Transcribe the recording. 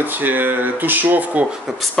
Тушевку с